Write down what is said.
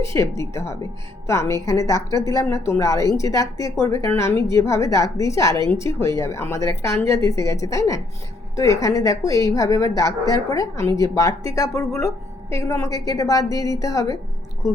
Shape দিতে হবে। তো আমি এখানে দাগটা দিলাম না, তোমরা 2.5 ইঞ্চি দাগ দিয়ে করবে, কারণ আমি যেভাবে দাগ দিয়েছি 2.5 ইঞ্চি হয়ে যাবে। আমাদের একটা আঞ্জাত এসে গেছে, তাই না? তো এখানে দেখো এইভাবে এবার দাগ দেওয়ার পরে আমি যে বাড়তি কাপড়গুলো এগুলো আমাকে কেটে বাদ দিয়ে দিতে হবে। খুব।